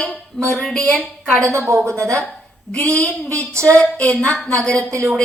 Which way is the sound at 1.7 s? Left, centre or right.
Right.